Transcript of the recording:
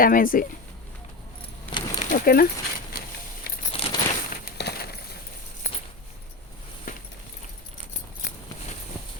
Damage. ఓకేనా?